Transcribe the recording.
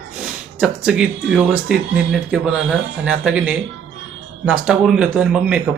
चकचकीत, व्यवस्थित, नीटनेटकेपणानं. आणि आता की नाही नाश्ता करून घेतो आणि मग मेकअप.